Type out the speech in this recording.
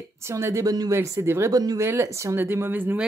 Si on a des bonnes nouvelles, c'est des vraies bonnes nouvelles. Si on a des mauvaises nouvelles,